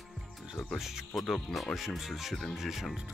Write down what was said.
Wysokość podobno 872